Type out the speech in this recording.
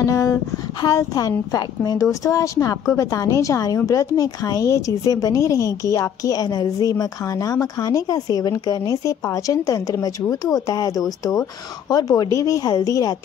Channel health and fact में। दोस्तों आज मैं आपको बताने जा रही हूँ व्रत में खाएं ये चीज़ें, बनी रहेगी आपकी एनर्जी। मखाना, मखाने का सेवन करने से पाचन तंत्र मजबूत होता है दोस्तों और बॉडी भी हेल्दी रहती।